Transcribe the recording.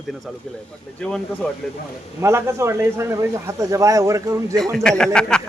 पद्धतीने चालू केलंय. वाटलं जेवण कसं वाटलंय तुम्हाला? मला कसं वाटलं हे सांगण्यापेक्षा हाताच्या बाया वर करून जेवण झालेलं आहे.